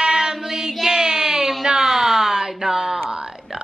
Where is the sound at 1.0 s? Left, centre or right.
Right.